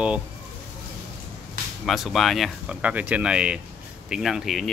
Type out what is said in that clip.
Mã số 3 nha. Còn các cái chân này tính năng thì như.